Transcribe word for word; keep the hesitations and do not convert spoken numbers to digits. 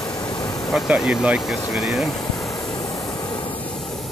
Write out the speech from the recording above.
I thought you'd like this video.